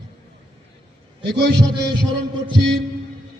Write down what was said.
একই সাথে স্মরণ করছি।